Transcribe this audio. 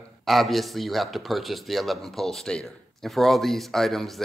Obviously, you have to purchase the 11-pole stator. And for all these items